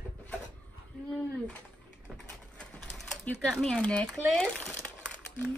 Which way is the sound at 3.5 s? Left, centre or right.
Centre.